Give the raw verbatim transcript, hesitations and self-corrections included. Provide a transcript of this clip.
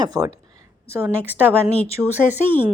Effort. So next అవన్నీ చూసేసి.